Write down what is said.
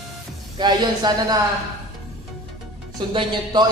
Kaya yun, sana na sundan nyo to.